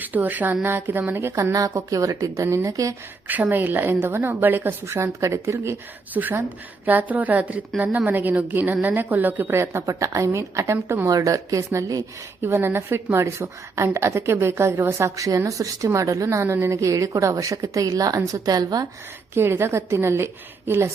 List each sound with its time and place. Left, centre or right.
0.0 s a woman's voice: right
1.5 s a woman's voice: right
3.2 s a woman's voice: right
6.1 s a woman's voice: right
12.4 s a woman's voice: right
19.3 s a woman's voice: right